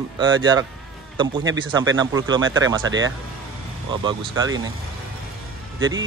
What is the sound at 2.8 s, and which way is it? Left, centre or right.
Speech, right.